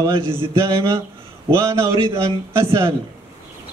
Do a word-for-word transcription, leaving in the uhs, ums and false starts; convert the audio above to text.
الحواجز الدائمة. وأنا أريد أن أسأل.